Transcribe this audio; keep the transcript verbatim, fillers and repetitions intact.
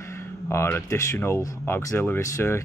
or additional auxiliary circuits.